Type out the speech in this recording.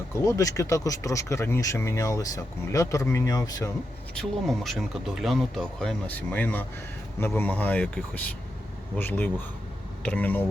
Колодочки також трошки раніше мінялися, акумулятор мінявся. Ну, в цілому машинка доглянута, охайна, сімейна, не вимагає якихось важливих термінових.